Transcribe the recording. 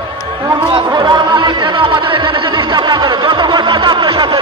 কোন ঘোড়ার মালিক যেন আমাদের এখানে এসে ডিস্টার্ব না করে, যত ঘোড়া আপনার সাথে।